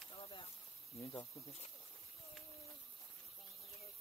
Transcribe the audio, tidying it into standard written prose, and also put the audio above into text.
走了不要？你们走，进去。